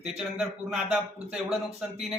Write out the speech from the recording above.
त्याच्यानंतर पूर्ण आता पुढचं एवढं नुकसान 3.